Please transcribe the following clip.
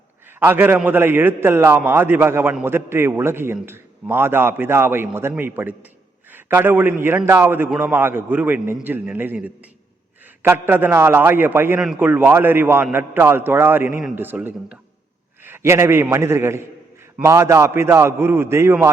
அகர முதல எழுத்தெல்லாம் ஆதிபகவன் முதற்றே உலகு என்று மாதா பிதாவை முதன்மைப்படுத்தி கடவுளின் இரண்டாவது குணமாக குருவை நெஞ்சில் நிலைநிறுத்தி கற்றதனால் ஆய பயனன்கொள் வாளறிவான் நற்றால் தொழார் எனின் என்று சொல்லுகின்றான். எனவே மனிதர்களே, மாதா பிதா குரு தெய்வமாக.